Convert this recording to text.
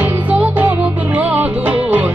Золотому броду.